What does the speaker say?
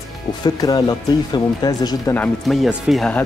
وفكرة لطيفة ممتازة جدا عم يتميز فيها.